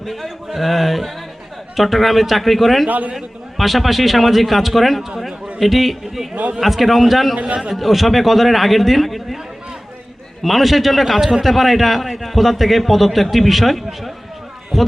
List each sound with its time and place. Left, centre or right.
0.0 s a man's voice: centre
7.3 s a man's voice: right
7.7 s a man's voice: centre
10.4 s a man's voice: centre